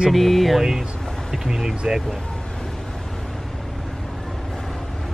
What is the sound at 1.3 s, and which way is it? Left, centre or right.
Speech, centre.